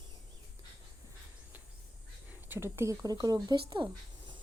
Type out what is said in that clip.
ছোটোর থেকে করে করে অভ্যেস তো।